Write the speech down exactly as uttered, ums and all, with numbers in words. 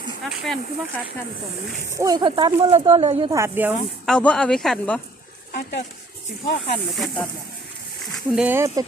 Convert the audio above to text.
ตัดแป้นคือมาคัดคันสม อุ้ยเขาตัดหมดแล้วตัวเหลืออยู่ถาดเดียว เอาบ่เอาไปขันบ่ อาจจะสิพ่อคันมาจะตัดบ่ คุณเด้ไป